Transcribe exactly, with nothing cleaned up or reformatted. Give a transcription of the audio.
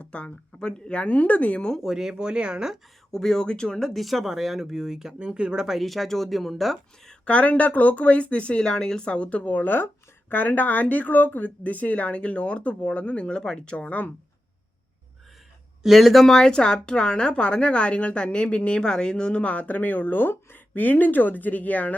നോർത്താണ്. അപ്പോൾ രണ്ട് നിയമവും ഒരേപോലെയാണ് ഉപയോഗിച്ചുകൊണ്ട് ദിശ പറയാൻ ഉപയോഗിക്കാം. നിങ്ങൾക്ക് ഇവിടെ പരീക്ഷാ ചോദ്യമുണ്ട്. Current clock vice ദിശയിലാണെങ്കിൽ south Paul, current anti clock ദിശയിലാണെങ്കിൽ north പോളെന്ന് നിങ്ങൾ പഠിച്ചോണം. ലളിതമായ ചാപ്റ്ററാണ്. പറഞ്ഞ കാര്യങ്ങൾ തന്നെയും പിന്നെയും പറയുന്നു എന്ന് മാത്രമേ ഉള്ളൂ. വീണ്ടും ചോദിച്ചിരിക്കുകയാണ്.